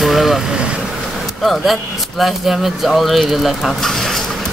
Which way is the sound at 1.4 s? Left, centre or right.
Centre.